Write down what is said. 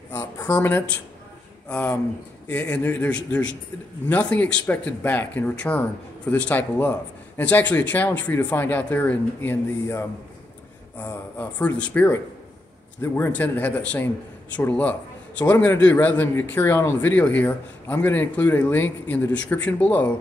permanent, and there's nothing expected back in return for this type of love. And it's actually a challenge for you to find out there in the fruit of the Spirit that we're intended to have that same sort of love. So what I'm going to do, rather than carry on the video here, I'm going to include a link in the description below.